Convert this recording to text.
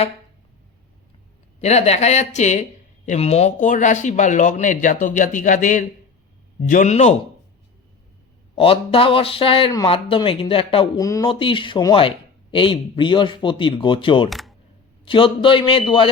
যেটা দেখা যাচ্ছে মকর রাশি বা লগ্নের জাতক জাতিকাদের জন্য অধ্যাবসায়ের মাধ্যমে কিন্তু একটা উন্নতির সময় এই বৃহস্পতির গোচর। 14ই মে।